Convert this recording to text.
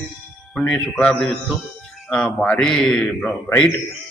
ಹುಣ್ಣಿಮೆ ಶುಕ್ರವಾರ ದಿವಸ ಇತ್ತು. ಭಾರಿ ಬ್ರೈಟ್.